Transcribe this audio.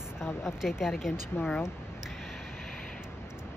I'll update that again tomorrow.